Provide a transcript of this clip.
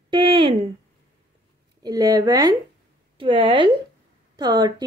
10, 11, 12, 13.